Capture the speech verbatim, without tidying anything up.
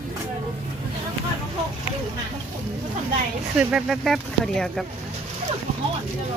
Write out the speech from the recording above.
คือแป๊บแป๊บแป๊บเขาเดียวกับ